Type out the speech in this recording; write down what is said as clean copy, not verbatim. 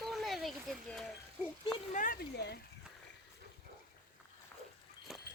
Sonra eve gidelim. Çok derin ha bile.